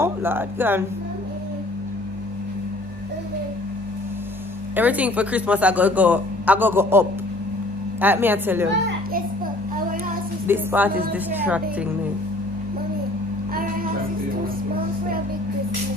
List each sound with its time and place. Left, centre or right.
0.0 s speech: centre
4.7 s a woman's voice: centre
8.6 s children playing: right
10.4 s a woman's voice: centre